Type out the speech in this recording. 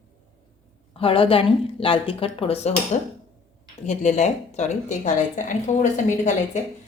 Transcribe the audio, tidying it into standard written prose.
हळद आणि लाल तिखट थोडंसं होतं घेतलेलं आहे, सॉरी, ते घालायचं आहे आणि थोडंसं मीठ घालायचं आहे.